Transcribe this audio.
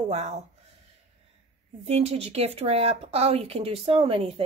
Well. Vintage gift wrap. Oh, you can do so many things.